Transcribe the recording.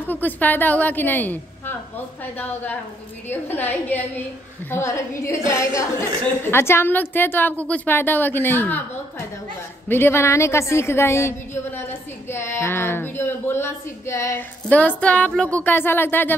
आपको कुछ फायदा हुआ कि नहीं? हाँ, बहुत फायदा होगा। हमको वीडियो बनाएंगे, अभी हमारा वीडियो जाएगा। अच्छा, हम लोग थे तो आपको कुछ फायदा हुआ कि नहीं? हाँ, बहुत फायदा हुआ। वीडियो बनाने का सीख गई। वीडियो बनाना सीख गए। हाँ। और वीडियो में बोलना सीख गए। दोस्तों, आप लोग को कैसा लगता है जब?